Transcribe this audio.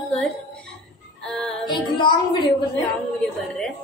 एक long video कर रहे हैं।